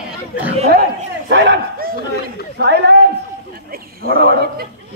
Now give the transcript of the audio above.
Silence silence. ఎవడు?